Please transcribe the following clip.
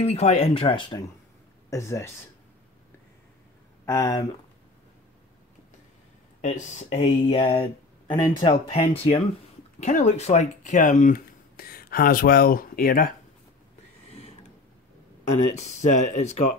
Really quite interesting is this. It's an Intel Pentium. Kind of looks like Haswell era, and it's got